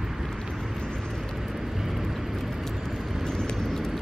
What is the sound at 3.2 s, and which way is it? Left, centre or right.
Vehicle, centre.